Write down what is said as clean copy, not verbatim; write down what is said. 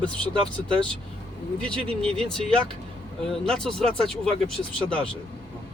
Sprzedawcy też wiedzieli mniej więcej, na co zwracać uwagę przy sprzedaży.